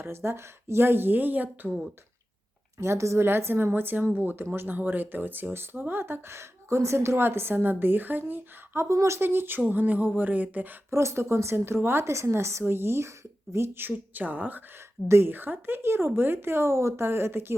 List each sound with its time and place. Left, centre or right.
0.0 s speech: right
2.7 s a woman's voice: right
3.2 s speech: right
8.7 s a woman's voice: right
9.6 s a sound: right
10.9 s a woman's voice: right
15.0 s a woman's voice: right